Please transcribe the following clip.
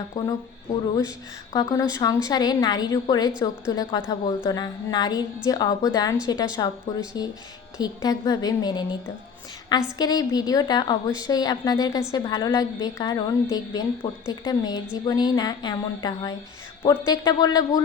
কোনো পুরুষ কখনো সংসারে নারীর উপরে চোখ তুলে কথা বলতো না। নারীর যে অবদান সেটা সব পুরুষই ঠিকঠাকভাবে মেনে নিত। আজকের এই ভিডিওটা অবশ্যই আপনাদের কাছে ভালো লাগবে, কারণ দেখবেন প্রত্যেকটা মেয়ের জীবনেই না এমনটা হয়। প্রত্যেকটা বললে ভুল।